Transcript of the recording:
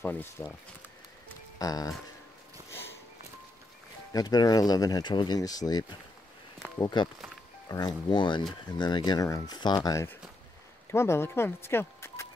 Funny stuff. Got to bed around 11, had trouble getting to sleep. Woke up around 1, and then again around 5. Come on, Bella, come on, let's go.